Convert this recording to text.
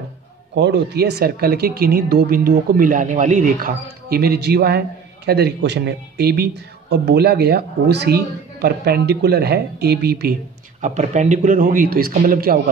Cord होती है circle के किन्हीं दो बिंदुओं को मिलाने वाली रेखा। ये मेरी जीवा है, क्या दे रही क्वेश्चन में AB, और बोला गया OC perpendicular है AB पे। अब परपेंडिकुलर होगी तो इसका मतलब क्या होगा?